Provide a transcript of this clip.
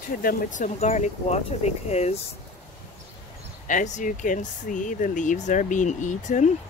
Treat them with some garlic water because, as you can see, the leaves are being eaten.